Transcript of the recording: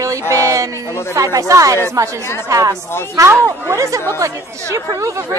Really been side by side as much as in the past. What does it look like? Does she approve of